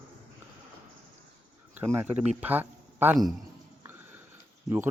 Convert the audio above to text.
ข้างหน้าก็จะมีพระปั้น อยู่